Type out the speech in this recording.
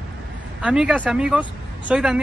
Amigas y amigos, soy Daniel.